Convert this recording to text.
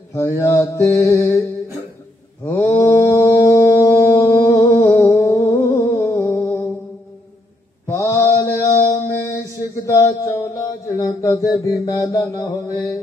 हयाती हो। पा लिया मैं इश्क दा चोला, जेह्ड़ा कदे भी मैला ना होवे।